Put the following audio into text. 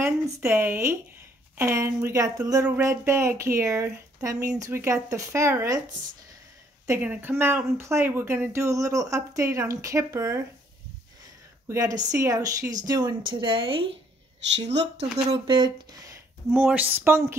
Wednesday, and we got the little red bag here. That means we got the ferrets. They're going to come out and play. We're going to do a little update on Kipper. We got to see how she's doing today. She looked a little bit more spunky.